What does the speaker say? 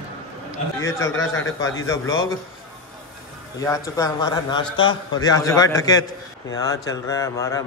ये चल रहा है साढ़े पाजी का ब्लॉग। ये आ चुका है हमारा नाश्ता और ये आ चुका है डकैत। यहाँ चल रहा है हमारा।